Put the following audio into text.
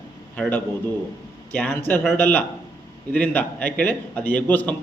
ಹರಡಬಹುದು. ಕ್ಯಾನ್ಸರ್ ಹರಡಲ್ಲ ಇದರಿಂದ. ಯಾಕೆ ಹೇಳಿ? ಅದು ಎಗ್ಗೋಸ್.